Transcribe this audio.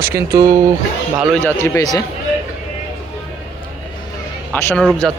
কিন্তু ভালোই যাত্রী পেয়েছে, আশানুরূপ যাত্রী।